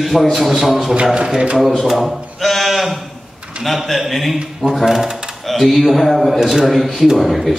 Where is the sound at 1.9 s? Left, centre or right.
Centre.